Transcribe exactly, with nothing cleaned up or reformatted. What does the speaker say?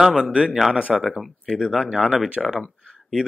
வந்து ஞான சாதகம், இதுதான் ஞான விசாரம். இது.